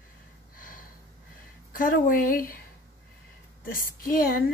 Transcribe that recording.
Cut away the skin.